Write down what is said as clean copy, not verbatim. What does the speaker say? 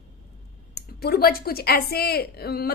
पूर्वज कुछ ऐसे।